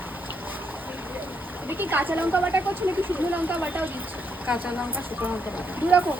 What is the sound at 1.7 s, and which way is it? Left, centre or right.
Speech, right.